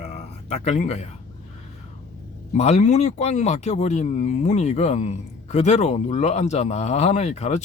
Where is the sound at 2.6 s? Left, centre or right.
Left.